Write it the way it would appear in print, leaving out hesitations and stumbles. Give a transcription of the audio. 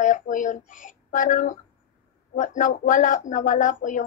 Kaya po yun, parang nawala po yung